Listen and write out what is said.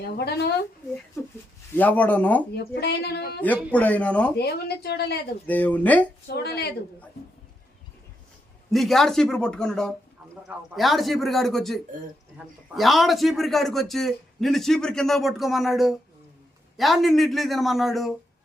ఎవడను ఎవడను ఎప్పుడైనాను ఎప్పుడైనాను దేవుణ్ణి చూడలేదు. దేవుణ్ణి చూడలేదు. నీకు ఏడ చీపురు పట్టుకున్నాడు? ఏడ చీపురు కాడికి వచ్చి, ఏడ చీపురు కాడికి వచ్చి నిన్ను చీపురు కింద పట్టుకోమన్నాడు? ఏడ నిన్ను ఇడ్లీ తినమన్నాడు?